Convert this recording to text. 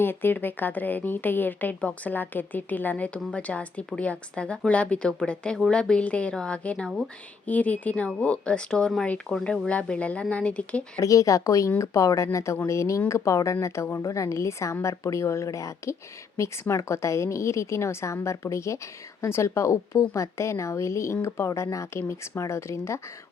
ಎತ್ತಿಡಬೇಕಾದ್ರೆ ನೀಟಾಗಿ ಏರ್ಟೈಟ್ ಬಾಕ್ಸಲ್ಲಿ ಹಾಕಿ ಎತ್ತಿಟ್ಟಿಲ್ಲ ಅಂದರೆ ತುಂಬ ಜಾಸ್ತಿ ಪುಡಿ ಹಾಕಿಸಿದಾಗ ಹುಳ ಬಿದ್ದೋಗ್ಬಿಡುತ್ತೆ. ಹುಳ ಬೀಳದೆ ಇರೋ ಹಾಗೆ ನಾವು ಈ ರೀತಿ ನಾವು ಸ್ಟೋರ್ ಮಾಡಿ ಇಟ್ಕೊಂಡ್ರೆ ಹುಳ ಬೀಳಲ್ಲ. ನಾನು ಇದಕ್ಕೆ ಅಡುಗೆಗೆ ಹಾಕೋ ಇಂಗ್ ಪೌಡರ್ನ ತೊಗೊಂಡಿದ್ದೀನಿ. ಇಂಗ್ ಪೌಡರ್ನ ತೊಗೊಂಡು ನಾನಿಲ್ಲಿ ಸಾಂಬಾರು ಪುಡಿ ಒಳಗಡೆ ಹಾಕಿ ಮಿಕ್ಸ್ ಮಾಡ್ಕೊತಾ ಇದ್ದೀನಿ. ಈ ರೀತಿ ನಾವು ಸಾಂಬಾರು ಪುಡಿಗೆ ಒಂದು ಸ್ವಲ್ಪ ಉಪ್ಪು ಮತ್ತು ನಾವು ಇಲ್ಲಿ ಇಂಗ್ ಪೌಡರ್ನ ಹಾಕಿ ಮಿಕ್ಸ್ ಮಾಡೋದ್ರಿಂದ.